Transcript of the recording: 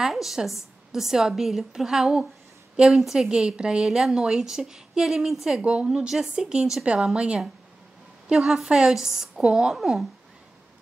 Caixas do seu Abílio para o Raul. Eu entreguei para ele à noite e ele me entregou no dia seguinte pela manhã. E o Rafael diz: como?